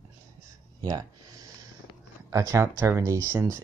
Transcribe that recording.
Yeah. Account terminations.